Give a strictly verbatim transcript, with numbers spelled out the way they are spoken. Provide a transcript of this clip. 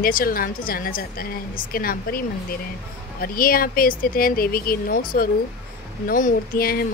विंध्याचल नाम से जाना जाता है, जिसके नाम पर ये मंदिर है। और ये यहाँ पे स्थित है देवी की नौ स्वरूप, नौ मूर्तियाँ हैं।